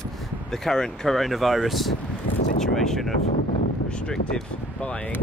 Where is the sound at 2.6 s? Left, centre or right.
Centre.